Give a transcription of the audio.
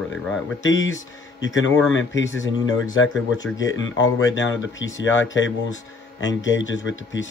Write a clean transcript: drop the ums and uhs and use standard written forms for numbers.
Right? With these, you can order them in pieces and you know exactly what you're getting, all the way down to the PCI cables and gauges with the PCI.